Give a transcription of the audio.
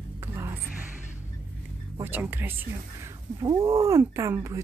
Классно. Очень красиво. Вон там будет.